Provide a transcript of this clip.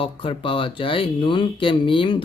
অক্ষর পাওয়া যায়। নুনকে মিম।